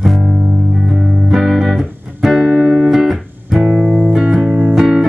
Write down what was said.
(no speech)